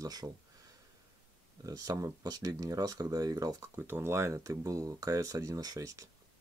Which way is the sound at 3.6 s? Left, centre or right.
Right.